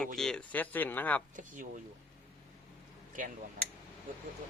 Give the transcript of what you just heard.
ที่เสร็จสิ้นนะครับ จักอยู่ แกนรวมครับ